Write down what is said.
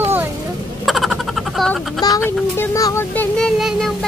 Bakit hindi mo ako binili ng